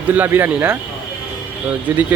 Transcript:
আব্দুল্লাহ বিরিয়ানি না? তো যদি কেউ